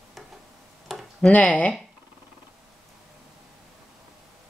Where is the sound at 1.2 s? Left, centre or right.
Centre.